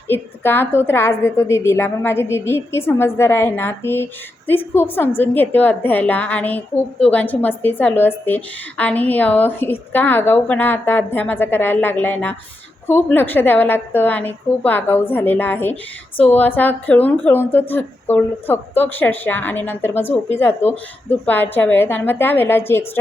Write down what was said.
इतका तो त्रास देतो दीदीला, पण माझी दीदी इतकी समजदार आहे ना, ती खूप समजून घेते अध्यायला आणि खूप दोघांची मस्ती चालू असते. आणि इतका आगाऊपणा आता अध्याय माझा करायला लागला आहे ना, खूप लक्ष द्यावं लागतं आणि खूप आगाऊ झालेला आहे. सो असा खेळून खेळून तो थकतो अक्षरशः आणि नंतर मग झोपी जातो दुपारच्या वेळेत. आणि मग त्यावेळेला जी एक्स्ट्रा.